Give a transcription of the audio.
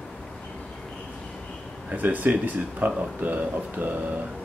As I said, this is part of the.